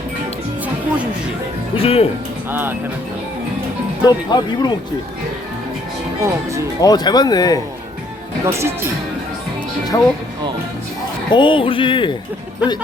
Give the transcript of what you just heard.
코로 숨 쉬지. 그지? 아, 잘 맞다. 너 밥 입으로 먹지? 어, 그지. 어, 잘 맞네. 너 씻지? 샤워? 어. 어, 그러지. 너.